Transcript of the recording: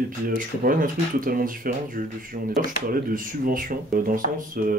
Et puis je peux parler d'un truc totalement différent du sujet. On est. Je parlais de subvention, dans le sens,